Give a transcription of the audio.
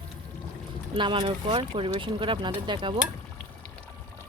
নামানোর পর পরিবেশন করে আপনাদের দেখাবো।